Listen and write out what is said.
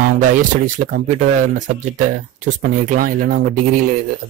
உங்கள் higher ஸ்டடீஸில் computer சப்ஜெக்டை choose பண்ணியிருக்கலாம், இல்லைன்னா உங்கள் டிகிரியில் இது.